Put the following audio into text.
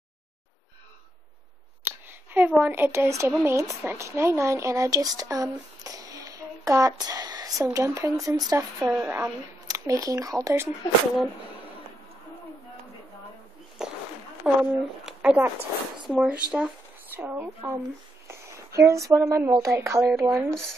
Hi everyone, it is Stable Maids 1999, and I just got some jump rings and stuff for making halters and stuff. And I got some more stuff. So here's one of my multicolored ones.